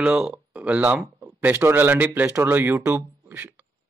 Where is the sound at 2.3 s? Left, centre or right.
Right.